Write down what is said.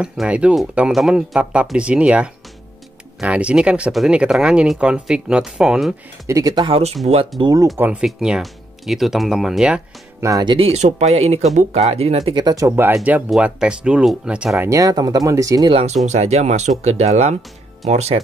Nah, itu teman-teman tap-tap di sini ya. Nah, di sini kan seperti ini keterangannya nih, config not found. Jadi kita harus buat dulu config-nya gitu teman-teman ya. Nah, jadi supaya ini kebuka, jadi nanti kita coba aja buat tes dulu. Nah, caranya teman-teman di sini langsung saja masuk ke dalam more.